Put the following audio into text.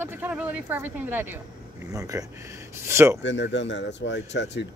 Accountability for everything that I do. Okay. So. Been there, done that. That's why I tattooed.